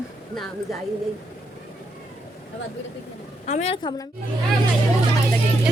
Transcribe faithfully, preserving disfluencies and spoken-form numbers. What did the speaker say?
না, আমি যাই নাই। আমি আর খাবো না।